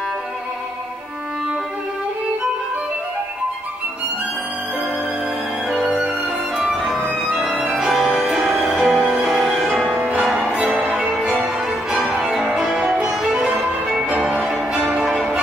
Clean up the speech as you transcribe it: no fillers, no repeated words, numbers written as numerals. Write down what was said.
(no speech)